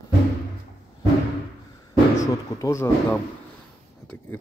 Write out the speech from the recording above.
Решетку тоже отдам. Это